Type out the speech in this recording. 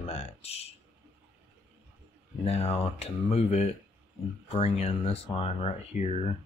Match. Now to move it, bring in this line right here.